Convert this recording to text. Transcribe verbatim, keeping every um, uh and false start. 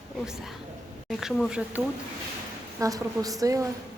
Усе. Якщо ми вже тут, нас пропустили.